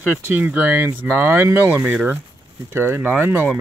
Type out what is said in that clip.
15 grains, 9mm. Okay, 9mm.